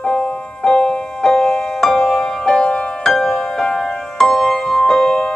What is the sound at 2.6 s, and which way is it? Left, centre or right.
Music, left.